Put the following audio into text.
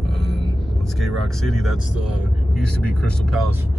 Skate Rock City, that's the used to be Crystal Palace.